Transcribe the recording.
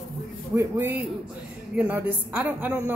We you know, this, I don't know.